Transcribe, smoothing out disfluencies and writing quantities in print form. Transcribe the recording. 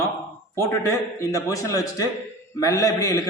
போட்டுட்டு இந்த பொசிஷனில் வச்சுட்டு மெல்ல இப்படி இழுக்க.